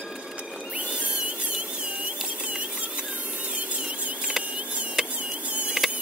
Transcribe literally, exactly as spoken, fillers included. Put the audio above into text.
(no speech)